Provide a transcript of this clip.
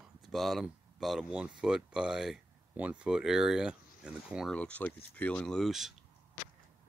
At the bottom, about a 1 foot by 1 foot area, and the corner looks like it's peeling loose.